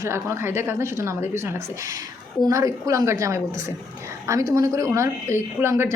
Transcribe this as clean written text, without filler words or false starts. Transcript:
আর কোনো খাইদার কাজ নেই, সেজন্য আমাদের পিছনে লাগছে। ওনার ওই কুলাঙ্গার জামাই বলতেছে। আমি তো মনে করি ওনার এই কুলাঙ্গার।